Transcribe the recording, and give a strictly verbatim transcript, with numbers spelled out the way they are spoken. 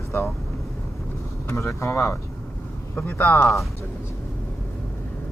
Stało. A może jak hamowałeś? Pewnie tak. Czekać.